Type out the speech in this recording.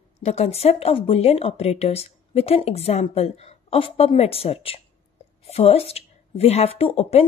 the concept of Boolean operators with an example of PubMed search. First, we have to open